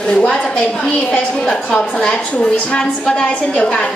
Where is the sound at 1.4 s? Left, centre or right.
Centre.